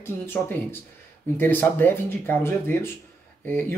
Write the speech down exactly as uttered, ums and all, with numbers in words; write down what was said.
quinhentos O T Ns. O interessado deve indicar os herdeiros eh, e